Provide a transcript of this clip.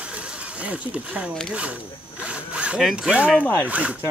Man, she could turn like this. 10-2, man. Almighty, she could turn.